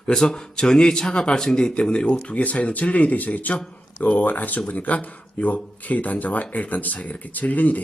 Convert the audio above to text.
그래서 전위의 차가 발생되기 때문에 요 두 개 사이는 절연이 되어 있었겠죠? 요 아래쪽 보니까 요 K 단자와 L 단자 사이가 이렇게 절연이 되어.